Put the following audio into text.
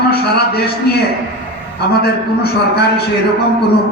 সারা দেশ নিয়ে আমাদের কোনো সরকারি সেই রকম কোনো।